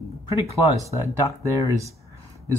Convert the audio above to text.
Pretty close. That duct there is